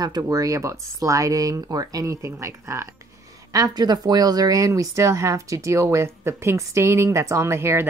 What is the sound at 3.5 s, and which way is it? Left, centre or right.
Speech, right.